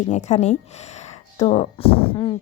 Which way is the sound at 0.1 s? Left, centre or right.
Left.